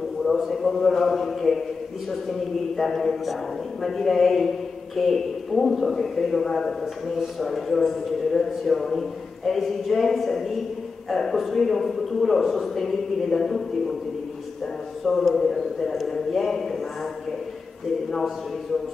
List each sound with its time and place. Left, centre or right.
0.2 s a sound: centre
2.7 s a man's voice: centre
15.0 s a man's voice: centre